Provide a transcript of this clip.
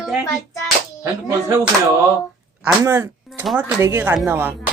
반짝이. 핸드폰 세우세요. 안 정확히 4개가 안 나와.